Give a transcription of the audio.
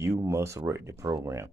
You must work the program.